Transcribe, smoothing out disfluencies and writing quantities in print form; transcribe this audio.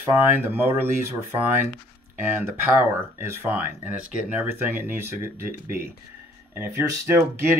Fine, the motor leads were fine, and the power is fine, and it's getting everything it needs to be. And if you're still getting